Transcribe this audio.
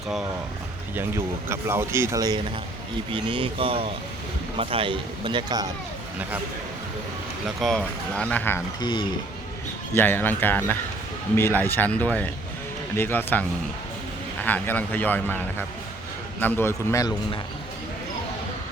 ก็ยังอยู่กับเราที่ทะเลนะฮะ EP นี้ก็ มาถ่ายบรรยากาศนะครับ แล้วก็ร้านอาหารที่ ใหญ่อลังการนะ มีหลายชั้นด้วย อันนี้ก็สั่ง อาหารกำลังทยอยมานะครับ นำโดยคุณแม่ลุงนะฮะ